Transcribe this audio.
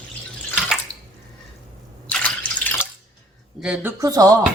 이제 넣고서.